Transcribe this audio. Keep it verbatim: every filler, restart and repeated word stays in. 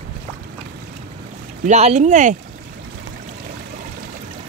Lalim na eh.